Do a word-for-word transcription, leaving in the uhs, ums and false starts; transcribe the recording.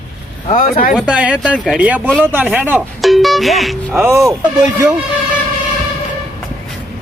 હા સાહેબ. પોતા હે તન ઘડિયા બોલો તાન હેડો. હો બોલજો.